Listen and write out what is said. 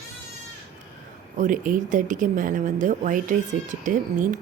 ஒரு 8:30க்கு மேலே வந்து ஒயிட் ரைஸ் வச்சுட்டு மீன்.